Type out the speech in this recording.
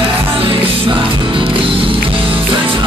Ehrlich schwach.